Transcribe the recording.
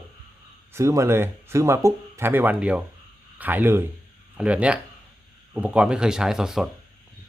ซื้อมาเลย ซื้อมาปุ๊บใช้ไปวันเดียว ขายเลยอะไรแบบเนี้ย อุปกรณ์ไม่เคยใช้สดๆ